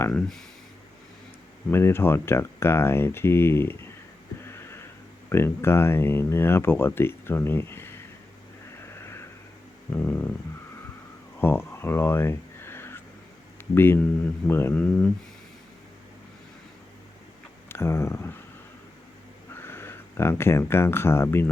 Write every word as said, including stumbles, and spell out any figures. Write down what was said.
ไม่ได้ถอดจากกายที่ เป็นกายเนื้อปกติตัวนี้ เหาะลอย บินเหมือน กางแขนกางขาบิน